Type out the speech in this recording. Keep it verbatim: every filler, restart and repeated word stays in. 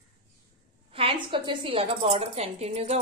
Hands కి వచ్చేసి ఇలాగా బార్డర్ కంటిన్యూగా.